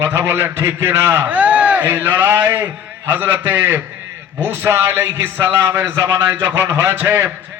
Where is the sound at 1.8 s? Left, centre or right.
Right.